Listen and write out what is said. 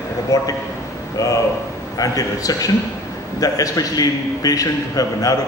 Robotic anterior resection, that especially in patients who have a narrow